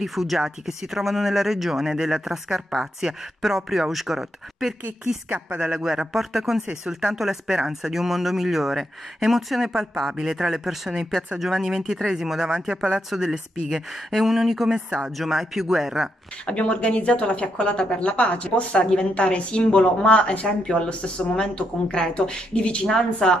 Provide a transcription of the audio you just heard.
Rifugiati che si trovano nella regione della Transcarpazia, proprio a Uzhgorod, perché chi scappa dalla guerra porta con sé soltanto la speranza di un mondo migliore. Emozione palpabile tra le persone in piazza Giovanni XXIII davanti a Palazzo delle Spighe e un unico messaggio: mai più guerra. Abbiamo organizzato la fiaccolata per la pace, possa diventare simbolo ma esempio allo stesso momento concreto di vicinanza.